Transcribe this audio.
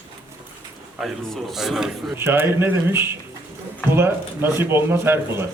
Hayırlı olsun. Şair ne demiş? Kula nasip olmaz her kula.